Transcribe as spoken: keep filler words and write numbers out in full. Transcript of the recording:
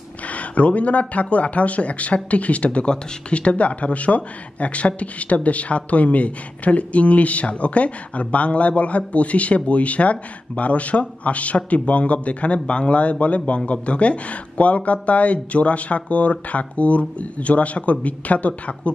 রবীন্দ্রনাথ ঠাকুর আঠারোশো একষট্টি খ্রিস্টাব্দে, কত খ্রিস্টাব্দে? আঠারোশো একষট্টি খ্রিস্টাব্দে সাতই মে, এটা হলো ইংলিশ সাল, ওকে। আর বাংলায় বলা হয় পঁচিশে বৈশাখ বারোশো আটষট্টি বঙ্গাব্দ, এখানে বাংলায় বলে বঙ্গাব্দ, ওকে। কলকাতায় জোড়াসাঁকোর ঠাকুর, জোড়াসাঁকোর বিখ্যাত ঠাকুর।